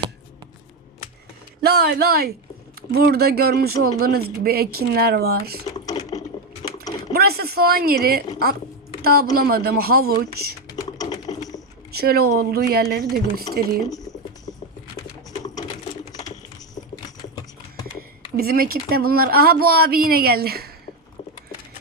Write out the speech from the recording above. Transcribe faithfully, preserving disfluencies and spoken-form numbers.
Lay lay. Burada görmüş olduğunuz gibi ekinler var. Burası soğan yeri. Hatta bulamadım. Havuç. Şöyle olduğu yerleri de göstereyim. Bizim ekipte bunlar. Aha, bu abi yine geldi.